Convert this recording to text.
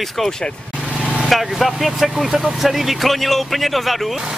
Vyzkoušet. Tak za 5 sekund se to celý vyklonilo úplně dozadu.